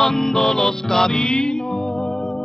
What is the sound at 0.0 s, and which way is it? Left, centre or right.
Music, centre.